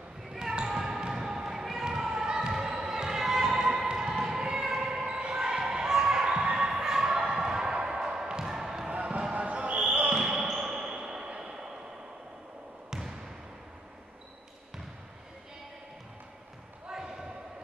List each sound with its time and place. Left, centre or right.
0.3 s basketball bounce: centre
7.3 s music: centre
8.8 s basketball bounce: right
10.2 s basketball bounce: centre